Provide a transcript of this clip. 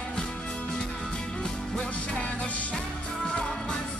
We'll share the shelter of my.